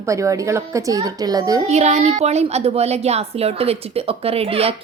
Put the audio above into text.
പരിപാടികളൊക്കെ ചെയ്തിട്ടുള്ളത്. ഇറാനി പോളയും അതുപോലെ ഗ്യാസിലോട്ട് വെച്ചിട്ട് ഒക്കെ റെഡിയാക്കി.